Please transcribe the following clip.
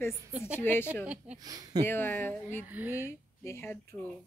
Situation. They were with me. They had to.